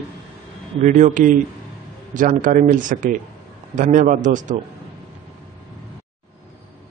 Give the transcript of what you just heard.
Video की जानकारी मिल सके। धन्यवाद दोस्तों।